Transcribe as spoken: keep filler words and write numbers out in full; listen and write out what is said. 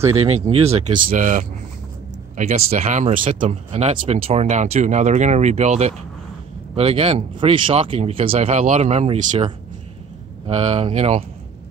They make music is the, I guess the hammers hit them, and that's been torn down too. Now they're gonna rebuild it, but again, pretty shocking because I've had a lot of memories here. Uh, you know.